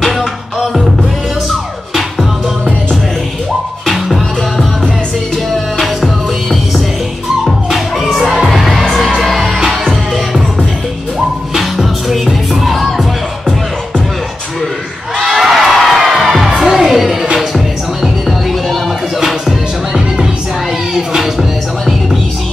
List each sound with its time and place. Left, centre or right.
3.8 s music: centre
7.4 s music: centre
8.3 s music: centre
8.5 s music: centre
11.5 s music: centre
15.1 s music: centre
18.7 s music: centre
20.9 s music: centre